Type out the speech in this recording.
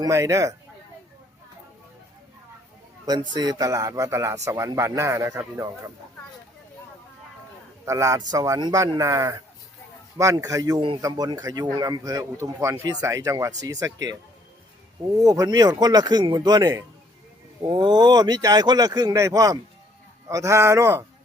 ใหม่เด้อ เพิ่นซื้อตลาดว่าตลาดสวรรค์บ้านนานะครับ พี่น้องครับ ตลาดสวรรค์บ้านนา บ้านขยุงตำบลขยุงอำเภออุทุมพรพิสัยจังหวัดศรีสะเกษ โอ้เพิ่นมีหดคนละครึ่งคนตัวนี่ โอ้มีจ่ายคนละครึ่งได้พร้อม เอาท่าเนาะ